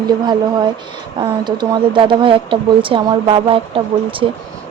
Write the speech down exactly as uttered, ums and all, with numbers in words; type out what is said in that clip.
ভালো হয়। তো তোমাদের দাদাভাই একটা বলছে, আমার বাবা একটা বলছে।